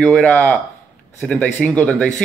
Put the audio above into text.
Era 75-35.